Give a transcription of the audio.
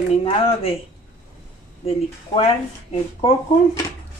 Terminado de licuar el coco.